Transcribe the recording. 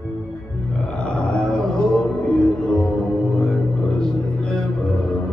I hope you know it was never.